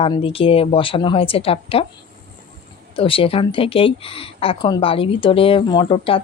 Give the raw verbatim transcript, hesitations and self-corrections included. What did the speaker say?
ডান দিকে বসানো হয়েছে ট্যাপটা। তো সেখান থেকেই এখন বাড়ির ভিতরে মোটরটা।